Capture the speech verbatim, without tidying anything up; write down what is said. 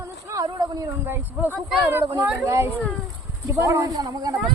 வந்துச்சுன்னா அறுவடை பண்ணிடுவோம் கைஸ். இவ்வளோ சூப்பராக அறுவடை பண்ணிருக்கோம் கைஸ். இங்க பாருங்க. நமக்கு.